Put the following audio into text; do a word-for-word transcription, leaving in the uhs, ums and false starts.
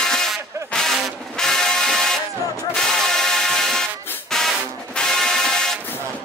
Let's go, Triple.